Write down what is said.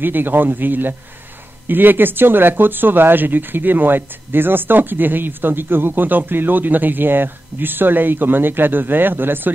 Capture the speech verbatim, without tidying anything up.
Vie des grandes villes. Il y est question de la côte sauvage et du cri des mouettes, des instants qui dérivent tandis que vous contemplez l'eau d'une rivière, du soleil comme un éclat de verre, de la solitude.